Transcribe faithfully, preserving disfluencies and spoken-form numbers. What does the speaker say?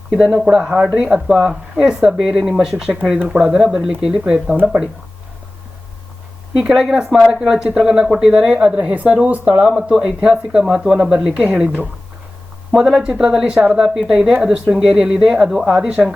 ಇದನ್ನು ಕೂಡ ಹಾಡ್ರಿ ಅಥವಾ ಎಸ್ ಬೇರೆ ನಿಮ್ಮ ಶಿಕ್ಷಕ ಹೇಳಿದ್ರು ಕೂಡ ಅದನ್ನು ಬರಲಿಕ್ಕೆ ಇಲ್ಲಿ ಪ್ರಯತ್ನವನ್ನು ಪಡಿ. ಈ ಕೆಳಗಿನ ಸ್ಮಾರಕಗಳ ಚಿತ್ರಗಳನ್ನು ಕೊಟ್ಟಿದ್ದಾರೆ. ಅದರ ಹೆಸರು, ಸ್ಥಳ ಮತ್ತು ಐತಿಹಾಸಿಕ ಮಹತ್ವವನ್ನು ಬರಲಿಕ್ಕೆ ಹೇಳಿದರು. ಮೊದಲ ಚಿತ್ರದಲ್ಲಿ ಶಾರದಾ ಪೀಠ ಇದೆ. ಅದು ಶೃಂಗೇರಿಯಲ್ಲಿದೆ. ಅದು ಆದಿಶಂಕರ.